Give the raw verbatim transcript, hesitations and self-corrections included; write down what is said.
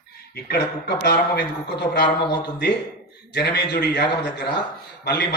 ఇక్కడ కుక్క ప్రారంభమైంది, కుక్కతో ప్రారంభమవుతుంది జనమేజయుడి యాగం దగ్గర. మళ్ళీ.